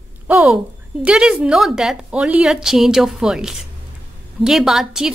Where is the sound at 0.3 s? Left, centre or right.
Centre.